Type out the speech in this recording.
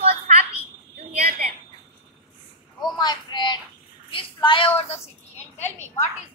Was happy to hear them. Oh my friend, please fly over the city and tell me what is